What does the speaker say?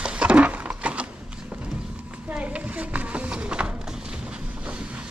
So I just took my wheel.